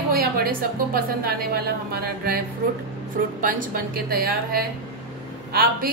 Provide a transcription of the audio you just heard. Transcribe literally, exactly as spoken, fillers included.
हो या बड़े, सबको पसंद आने वाला हमारा dry fruit fruit punch बनके तैयार है। आप भी।